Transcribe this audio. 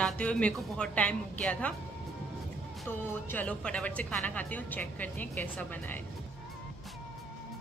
बनाते हुए मेरे को बहुत टाइम हो गया था। तो चलो फटाफट से खाना खाते हैं और चेक करते हैं कैसा बना है।